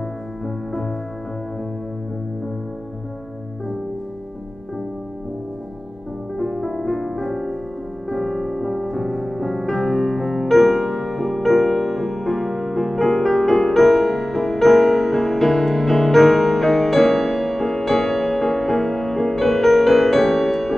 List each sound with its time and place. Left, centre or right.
6.3 s music: centre